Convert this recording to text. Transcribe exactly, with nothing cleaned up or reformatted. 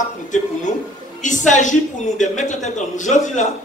Compter pour nous. Il s'agit pour nous de mettre en tête en nous, jeudi là.